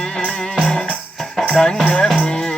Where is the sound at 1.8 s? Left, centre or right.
Centre.